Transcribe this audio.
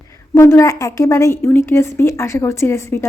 বন্ধুরা, একেবারেই unique recipe, আশা করছি রেসিপিটা।